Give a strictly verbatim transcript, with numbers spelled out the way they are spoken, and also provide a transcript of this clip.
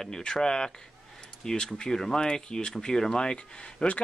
New track, use computer mic, use computer mic. It was